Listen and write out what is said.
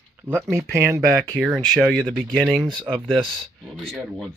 Let me pan back here and show you the beginnings of this. Let me add one